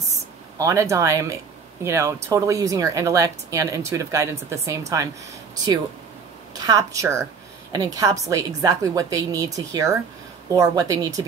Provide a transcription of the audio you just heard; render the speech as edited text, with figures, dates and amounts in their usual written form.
on a dime, you know, totally using your intellect and intuitive guidance at the same time to capture and encapsulate exactly what they need to hear or what they need to be.